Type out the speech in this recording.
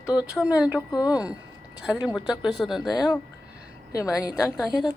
또 처음에는 조금 자리를 못 잡고 있었는데요. 많이 땅땅해졌.